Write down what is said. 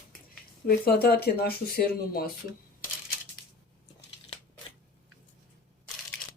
Викладати нашу сирну масу.